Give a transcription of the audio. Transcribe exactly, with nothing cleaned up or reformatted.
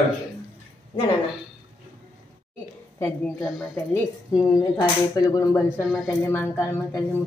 నాన్న పెద్దింట్లమ్మ తల్లి, తాడేపల్లిగూడెం బలుసమ్మ తల్లి, మాంకాలమ్మ తల్లి.